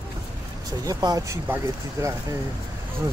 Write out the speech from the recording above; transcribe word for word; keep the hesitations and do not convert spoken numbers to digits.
Se nepáči, bagety drahé.